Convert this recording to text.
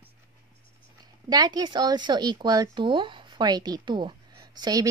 That is also equal to 42. So, ibig